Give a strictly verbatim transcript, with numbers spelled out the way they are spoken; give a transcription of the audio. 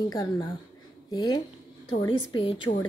करना, ये थोड़ी स्पेस छोड़।